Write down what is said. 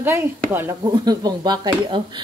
Kala ko pang bakay. Oh.